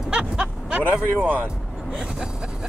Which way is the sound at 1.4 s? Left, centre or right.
Centre.